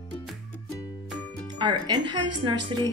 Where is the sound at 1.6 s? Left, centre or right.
Centre.